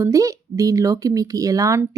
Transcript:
దీనిలోకి మీకు ఎలాంటి